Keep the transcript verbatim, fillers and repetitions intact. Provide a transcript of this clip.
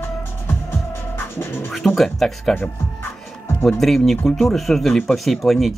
штука, так скажем. Вот древние культуры создали по всей планете.